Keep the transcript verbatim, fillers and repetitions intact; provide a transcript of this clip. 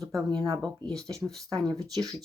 Zupełnie na bok i jesteśmy w stanie wyciszyć.